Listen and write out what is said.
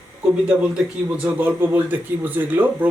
কবিতা বলতে কি বোঝো, গল্প বলতে কি বোঝো, এগুলো।